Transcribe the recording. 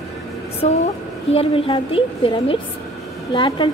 So here we'll have the pyramids. Lateral.